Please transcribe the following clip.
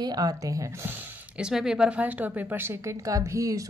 आते हैं। इसमें पेपर फर्स्ट और पेपर सेकंड का भी।